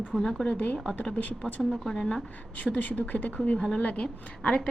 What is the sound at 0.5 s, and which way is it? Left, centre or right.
Speech, left.